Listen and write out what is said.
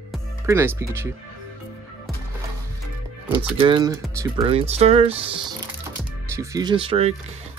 Pretty nice Pikachu. Once again, 2 Brilliant Stars, 2 Fusion Strike.